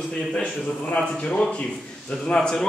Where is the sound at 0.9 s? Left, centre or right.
Left.